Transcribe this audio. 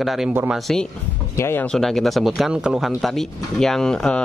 Sekedar informasi ya yang sudah kita sebutkan, keluhan tadi yang